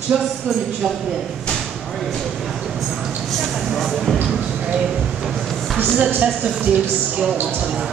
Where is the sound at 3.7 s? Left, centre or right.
Centre.